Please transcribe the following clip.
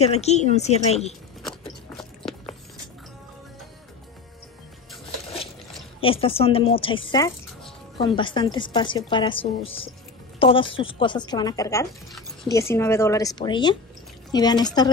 Cierre aquí y un cierre ahí. Estas son de multi-sack, con bastante espacio para todas sus cosas que van a cargar. $19 por ella. Y vean esta.